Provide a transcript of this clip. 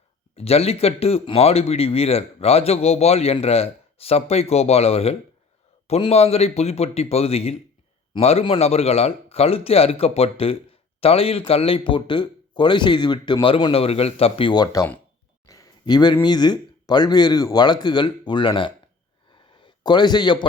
ஜல்லிக்கட்டு மாடுபிடி வீரர் ராஜகோபால் என்ற சப்பை கோபால் அவர்கள் பொன்மாந்துறை புதுப்பட்டி பகுதியில் மர்ம நபர்களால் கழுத்தை அறுக்கப்பட்டு தலையில் கல்லை போட்டு கொலை செய்துவிட்டு மர்ம நபர்கள் தப்பி ஓட்டம். இவர் மீது பல்வேறு வழக்குகள் உள்ளன. கொலை செய்யப்பட்ட.